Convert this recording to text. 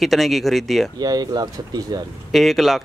कितने की खरीदी है? यह 1,36,000 की। 1 लाख।